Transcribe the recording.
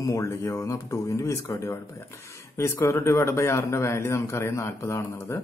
മുകളിലേക്ക് പോകുന്നു. അപ്പോൾ 2 into V square divide by R. V square divide by ആറിന്റെ വാല്യൂ നമുക്കറിയാം 40 ആണെന്നുള്ളത്.